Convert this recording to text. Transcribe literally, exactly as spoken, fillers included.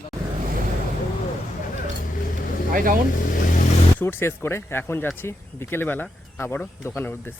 I down. Shoot শেষ করে এখন যাচ্ছি বিকেলবেলা আবারও দোকানের উদ্দেশ্যে।